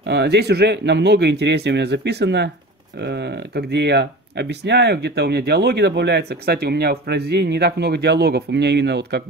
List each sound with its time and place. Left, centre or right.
0.0 s speech: right